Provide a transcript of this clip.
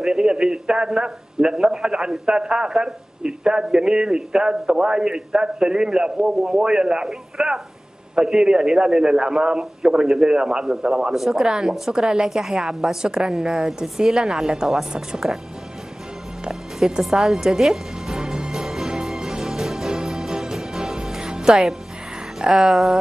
الافريقية في استادنا، لم نبحث عن استاد آخر، استاد جميل، استاد رائع، استاد سليم، لا فوق مويه لا حفره. فسير يا هلال إلى الامام. شكرا جزيلا يا معاذ، السلام عليكم. شكرا، شكرا لك يحيى عباس، شكرا جزيلا على تواصلك، شكرا. طيب في اتصال جديد. طيب.